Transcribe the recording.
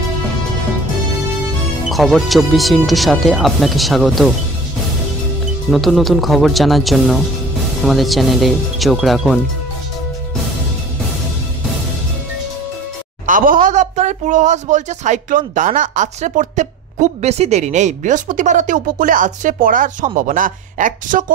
খবর 24 ইন্টুর সাথে আপনাকে স্বাগত। নতুন নতুন খবর জানার জন্য আমাদের চ্যানেলে চোখ রাখুন। আবহাওয়া দপ্তরের পূর্বাভাস বলছে সাইক্লোন দানা আছড়ে পড়তে খুব বেশি দেরি নেই। বৃহস্পতিবার রাতে উপকূলে আছড়ে পড়ার সম্ভাবনা। 100।